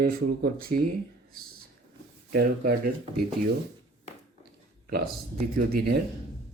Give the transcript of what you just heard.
শুরু করছি ট্যারো কার্ডের দ্বিতীয় ক্লাস, দ্বিতীয় দিনের।